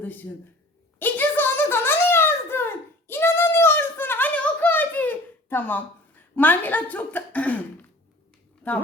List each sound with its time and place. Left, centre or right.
0.0 s speech: left
0.9 s a sound: left
8.6 s speech: left